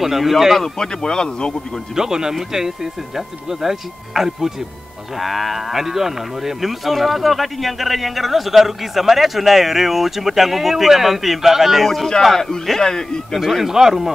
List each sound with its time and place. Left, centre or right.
0.0 s moo: centre
0.6 s a man's voice: centre
2.0 s speech: centre
5.2 s moo: centre
12.2 s a man's voice: centre
13.3 s speech: centre